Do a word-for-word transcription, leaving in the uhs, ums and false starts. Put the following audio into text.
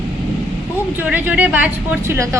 খুব জোরে জোরে বাজ পড়ছিল।